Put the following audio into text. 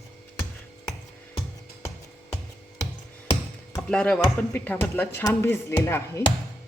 आपला रवा पण पिठामधला छान भिजलेला आहे.